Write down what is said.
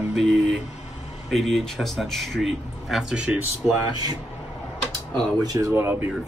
The 88 Chestnut Street Aftershave Splash, which is what I'll be